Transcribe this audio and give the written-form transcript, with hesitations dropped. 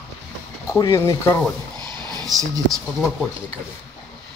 Куриный король сидит с подлокотниками.